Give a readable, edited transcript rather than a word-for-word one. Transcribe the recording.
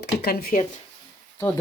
Конфет. То.